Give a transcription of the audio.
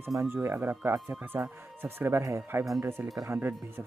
सामान जो है अगर आपका अच्छा खासा सब्सक्राइबर है 500 से लेकर 100 भी।